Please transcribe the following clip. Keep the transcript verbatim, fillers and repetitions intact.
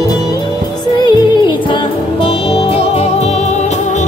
是一场梦。